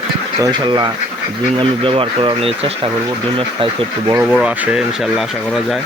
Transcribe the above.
তো ইনশাল্লাহ জিঙ্ক আমি ব্যবহার করার নিয়ে চেষ্টা করব। ডিমের সাইজ একটু বড় বড় আসে ইনশাল্লাহ, আশা করা যায়।